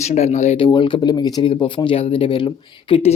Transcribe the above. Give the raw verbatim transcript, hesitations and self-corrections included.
ഉണ്ടായിരുന്നു. അദ്ദേഹത്തെ വേൾഡ് കപ്പിൽ മികച്ച രീതിയിൽ പെർഫോം ചെയ്യാത്തതിന്റെ പേരിലും കിട്ടിയ.